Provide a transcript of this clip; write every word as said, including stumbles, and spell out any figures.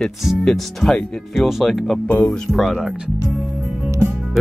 It's, it's tight. It feels like a Bose product.